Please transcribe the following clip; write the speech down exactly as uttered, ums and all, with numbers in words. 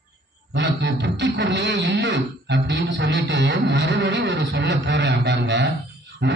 உனக்கு புத்தி கூர்மையே இல்லை அப்படின்னு சொல்லிட்டு மறுபடி ஒரு சொல்ல போறேன் பாருங்க.